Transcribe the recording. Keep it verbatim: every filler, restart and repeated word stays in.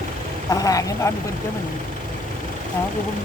เอาหาเงินเอานี่เพิ่นเก็บมัน เอาคือผม